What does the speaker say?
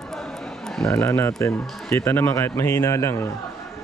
Nala natin. Kita naman kahit mahina lang eh.